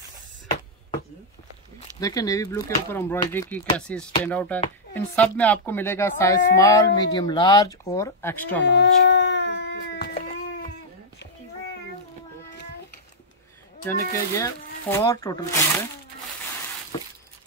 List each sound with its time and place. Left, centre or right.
2.0 s speech: centre
4.2 s a sound: centre
4.9 s speech: centre
8.6 s dog: left
10.1 s cat: left
13.8 s speech: centre